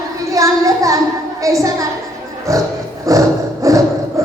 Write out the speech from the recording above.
Free आन लेता ऐसा।